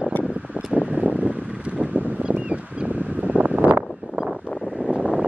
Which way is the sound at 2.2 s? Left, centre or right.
Right.